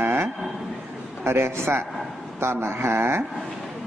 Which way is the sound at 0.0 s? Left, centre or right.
Right.